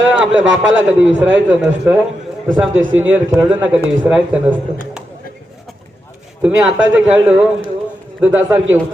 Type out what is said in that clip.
आपल्या बापाला कधी विसरायचं नसतं, तसं आमच्या सिनियर खेळाडूंना कधी विसरायचं नसतं. तुम्ही आताचे खेळाडू दुधासारखे.